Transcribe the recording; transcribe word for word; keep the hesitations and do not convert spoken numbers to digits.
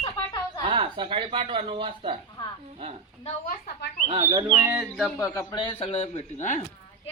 पाठव जा. हा, सकाळी पाठवा नऊ वाजता. हा. हा. नऊ वाजता पाठव. हा, गणवेश, डब्बा, कपडे सगळे भेटतील हा. हा.